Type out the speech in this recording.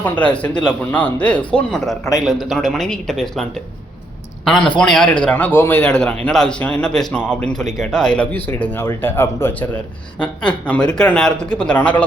பண்ணுறாரு செந்தில் அப்படின்னா வந்து ஃபோன் பண்ணுறாரு கடையிலேருந்து தன்னுடைய மனைவி கிட்ட பேசலான்ட்டு. ஆனால் அந்த ஃபோனை யார் எடுக்கிறாங்கன்னா கோமதி தான் எடுக்கிறாங்க. என்னடா விஷயம், என்ன பேசணும் அப்படின்னு சொல்லி கேட்டால் I love you சொல்லிடுங்க அவள்கிட்ட அப்படின்ட்டு வச்சிடுறாரு. நம்ம இருக்கிற நேரத்துக்கு இப்போ இந்த ரணகலம்.